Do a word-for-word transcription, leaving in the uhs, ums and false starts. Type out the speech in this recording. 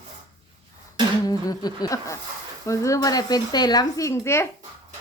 เมื่อคืนบ่ได้เป็นเต้นลำซิ่งเจ้